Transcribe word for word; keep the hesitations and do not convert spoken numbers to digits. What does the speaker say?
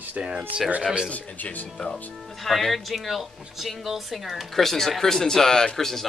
Stan, Sarah Evans, and Jason Phelps. With hired jingle jingle singer. Kristen's Kristen's uh, Kristen's not.